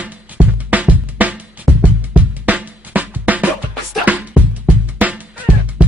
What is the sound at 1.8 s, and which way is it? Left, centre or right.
Music, right.